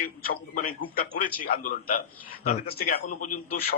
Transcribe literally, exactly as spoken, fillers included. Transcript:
মানে গ্রুপটা করেছে আন্দোলনটা, তাদের কাছ থেকে এখনো পর্যন্ত।